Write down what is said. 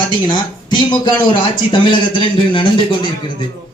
பாத்தீங்கன்னா திமுக ஒரு ஆட்சி தமிழகத்தில் இன்று நடந்து கொண்டிருக்கிறது.